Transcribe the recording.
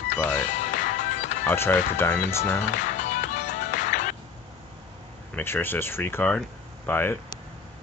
But I'll try with the diamonds now. Make sure it says free card. Buy it.